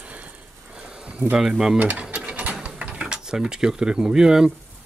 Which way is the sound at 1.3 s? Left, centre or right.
Centre.